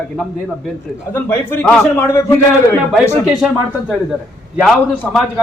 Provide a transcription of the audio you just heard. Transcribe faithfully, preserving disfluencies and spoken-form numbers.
ನಮ್ದೇನು ಅಭ್ಯಂತರ ಇಲ್ಲ. ಅದನ್ನ ಬೈಫರ್ಕೇಶನ್ ಮಾಡಬೇಕು. ಬೈಫರ್ಕೇಶನ್ ಮಾಡ್ತಂತ ಹೇಳಿದ್ದಾರೆ. ಯಾವುದು ಸಮಾಜ.